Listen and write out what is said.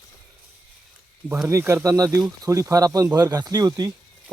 भरणी करताना देऊ. थोडीफार आपण भर घातली होती.